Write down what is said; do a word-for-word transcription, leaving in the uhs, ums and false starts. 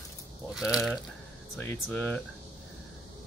我的这一只。